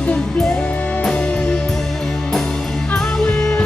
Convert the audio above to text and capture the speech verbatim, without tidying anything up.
The flame. I will.